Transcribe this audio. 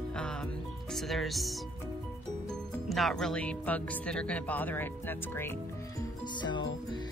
So there's not really bugs that are going to bother it. And that's great. So.